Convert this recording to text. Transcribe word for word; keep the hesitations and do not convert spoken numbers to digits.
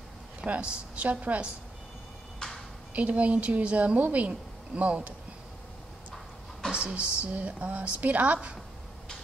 Press, short press. It will into the moving mode. This is uh, speed up.